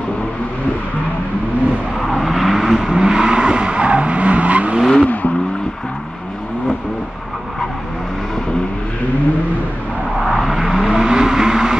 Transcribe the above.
(no speech)